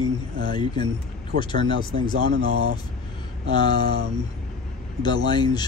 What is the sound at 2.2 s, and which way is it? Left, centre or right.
Speech, right.